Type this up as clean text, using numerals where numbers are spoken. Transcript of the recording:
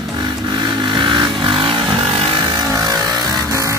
(no speech)